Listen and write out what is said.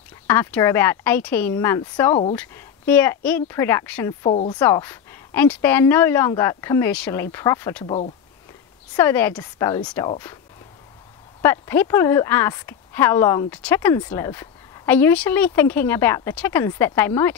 After about 18 months old, their egg production falls off and they're no longer commercially profitable, so they're disposed of. But people who ask how long do chickens live are usually thinking about the chickens that they might